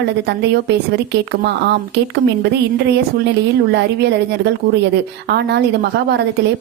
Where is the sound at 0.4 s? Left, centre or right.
Right.